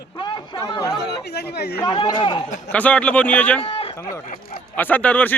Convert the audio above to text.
कसं वाटलं भाऊ नियोजन? चांगलं वाटलं. असा दरवर्षी.